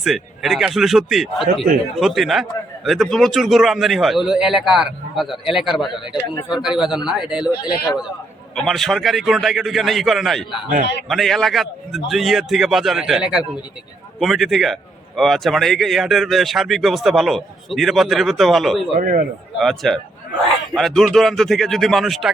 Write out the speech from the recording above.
এটা কি আসলে সত্যি? সত্যি। সত্যি না? এতে প্রচুর গরু আমদানি হয়। এটা হলো এলাকার বাজার, এলাকার বাজার, এটা কোনো সরকারি বাজার না, এটা হলো এলাকার বাজার। মানে সরকারি কোনো টাকা টুকা নেই, করে নাই, মানে এলাকা ইয়ে থেকে বাজার, এটা এলাকার কমিটি থেকে। কমিটি থেকে। ও আচ্ছা, মানে এই হাটের সার্বিক ব্যবস্থা ভালো, নিরাপত্তা নিরাপত্তা ভালো। আচ্ছা, মানে দূর দূরান্ত থেকে যদি মানুষ টাকা।